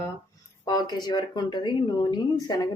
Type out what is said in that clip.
పావు కేజీ వరకు ఉంటుంది. నూనె, శనగ.